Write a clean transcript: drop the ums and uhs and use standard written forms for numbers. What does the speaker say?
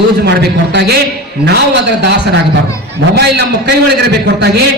Use ಮಾಡ್ಬೇಕು ಹೊರತಾಗಿ ನಾವು ಅದರ ದಾಸರಾಗಬಾರ್ದು. ಮೊಬೈಲ್ ನಮ್ಮ ಕೈ ಒಳಗಿರಬೇಕು ಹೊರತಾಗಿ.